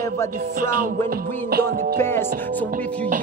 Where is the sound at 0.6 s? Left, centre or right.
Right.